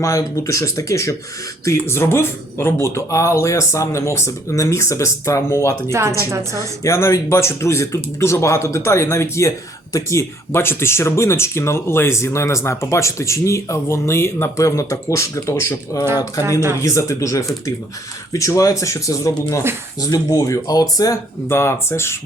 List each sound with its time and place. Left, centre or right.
0.0 s speech: left
5.9 s speech: right
6.8 s speech: left
16.4 s speech: right
16.8 s speech: left
21.5 s speech: left